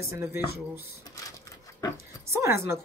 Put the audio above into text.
In the visuals. Someone has an